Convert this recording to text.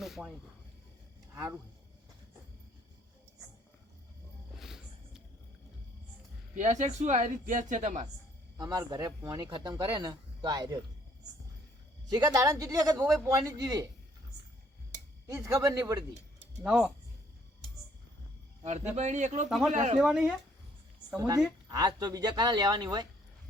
પાણી. સારું. ભેંસ એક શું આ રીત ભેંસ છે તમારે? અમાર ઘરે પાણી ખતમ કરે ને તો આયરો શીખા દાડા કેટલી વખત ભોભાઈ પાણી જ દીધે, એ જ ખબર નહીં પડતી. લાવો. અડધી બહેણી એકલો પી તમારે ભેંસ લેવાની છે તમુજી? આજ તો બીજા કાના લેવાની હોય.